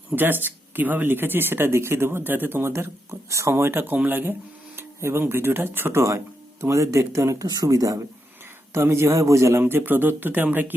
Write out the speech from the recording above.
Just কিভাবে লিখেছি সেটা দেখিয়ে দেবো, যাতে তোমাদের সময়টা কম লাগে এবং ভিডিওটা ছোট হয়, তোমাদের দেখতে অনেকটা সুবিধা হবে। তো আমি যেভাবে বোঝালাম যে প্রদত্ততে আমরা কি